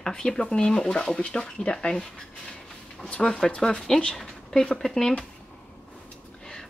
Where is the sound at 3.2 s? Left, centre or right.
Centre.